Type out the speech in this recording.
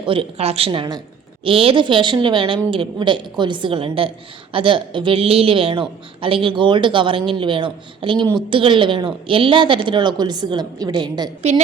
ഒരു കളക്ഷനാണ്. ഏത് ഫാഷനിൽ വേണമെങ്കിലും ഇവിടെ കൊലുസുകളുണ്ട്. അത് വെള്ളിയിൽ വേണോ, അല്ലെങ്കിൽ ഗോൾഡ് കവറിങ്ങിൽ വേണോ, അല്ലെങ്കിൽ മുത്തുകളിൽ വേണോ, എല്ലാ തരത്തിലുള്ള കൊലുസുകളും ഇവിടെയുണ്ട്. പിന്നെ.